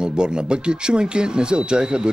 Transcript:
Отбор на Бъки, шуменки не се отчаяха дори.